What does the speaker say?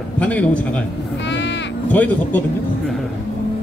반응이 너무 작아요. 저희도 덥거든요.